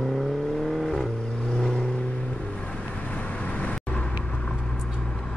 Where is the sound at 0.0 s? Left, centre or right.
Centre.